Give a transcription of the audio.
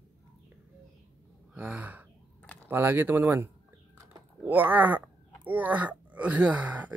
Nah, apalagi teman-teman. Wah, wah.